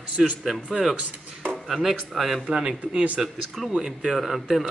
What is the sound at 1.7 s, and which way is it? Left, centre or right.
A man's voice, centre.